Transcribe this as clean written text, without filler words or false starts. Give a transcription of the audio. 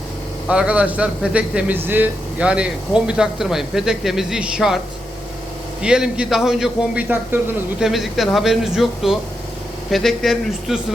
Arkadaşlar, petek temizliği, yani kombi taktırmayın. Petek temizliği şart. Diyelim ki daha önce kombiyi taktırdınız. Bu temizlikten haberiniz yoktu. Peteklerin üstü.